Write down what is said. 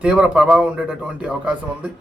తీవ్ర ప్రభావం ఉండేటటువంటి అవకాశం ఉంది.